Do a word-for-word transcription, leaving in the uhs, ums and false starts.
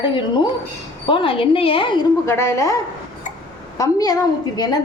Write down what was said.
தடவிடணும். இப்போ நான் எண்ணெயை இரும்பு கடாயில் கம்மியாக தான் ஊற்றிருக்கேன். ஏன்னா.